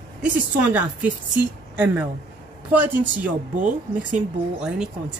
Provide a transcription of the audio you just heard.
This is 250 ml. Pour it into your bowl, mixing bowl or any container.